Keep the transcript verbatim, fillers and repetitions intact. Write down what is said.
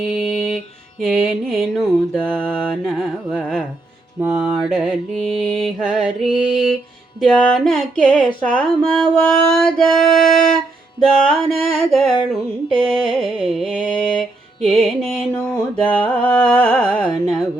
ಏನೇನು ದಾನವ ಮಾಡಲಿ ಹರಿ, ಧ್ಯಾನಕ್ಕೆ ಸಮವಾದ ದಾನಗಳುಂಟೆ? ಏನೇನು ದಾನವ.